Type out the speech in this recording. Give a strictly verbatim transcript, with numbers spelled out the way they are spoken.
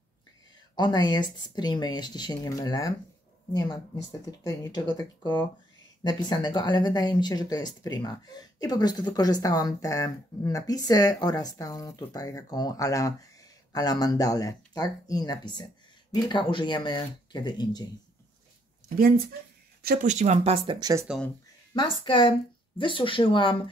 Ona jest z Primy, jeśli się nie mylę. Nie ma niestety tutaj niczego takiego napisanego, ale wydaje mi się, że to jest Prima. I po prostu wykorzystałam te napisy oraz tą tutaj taką ala, ala mandale, tak? I napisy. Wilka użyjemy kiedy indziej. Więc przepuściłam pastę przez tą maskę, wysuszyłam.